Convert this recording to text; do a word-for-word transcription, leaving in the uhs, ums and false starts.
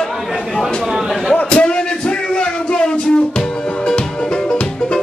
So let me tell you where I'm going to.